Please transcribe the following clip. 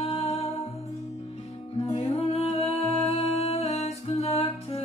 The universe conductor.